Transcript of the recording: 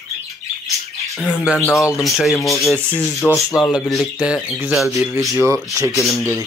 Ben de aldım çayımı ve siz dostlarla birlikte güzel bir video çekelim dedik.